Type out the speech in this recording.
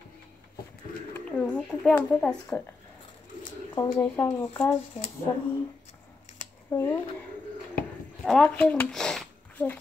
Donc vous coupez un peu parce que quand vous allez faire vos cases, oui. Alors après, vous